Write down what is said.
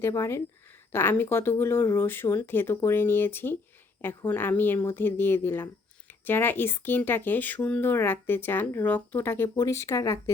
পারেন। তো আমি কতগুলো রসুন থেতো করে নিয়েছি, এখন আমি এর মধ্যে দিয়ে দিলাম। যারা স্কিনটাকে সুন্দর রাখতে চান, রক্তটাকে পরিষ্কার রাখতে